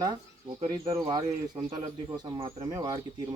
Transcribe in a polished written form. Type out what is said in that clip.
ఒకరిద్దరు వారి సొంత లబ్ధి కోసం మాత్రమే వారికి తీర్మానం.